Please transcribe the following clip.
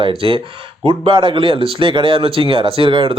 ஆயிடுச்சு. Good bad ugly லிஸ்ட்லேயே கிடையாதுன்னு வச்சுங்க. ரசிகர்கள் எடுத்த.